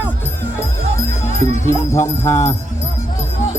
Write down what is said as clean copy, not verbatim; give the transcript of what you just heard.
ปิ่นพิมพ์ทองทา